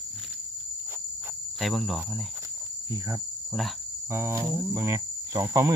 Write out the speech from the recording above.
ใส่เบิ่งดอกมันนี่ พี่ครับ พู้นนะ อ๋อ เบิ่งเนี่ย สองฝ่ามือ